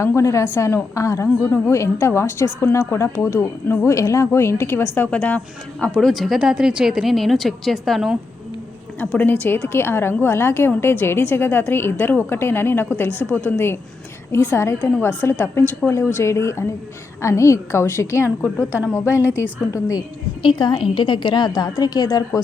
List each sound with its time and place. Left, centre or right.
0.0 s speech: left
5.1 s speech: centre
5.9 s speech: centre
9.0 s a woman's voice: left
20.4 s a woman's voice: left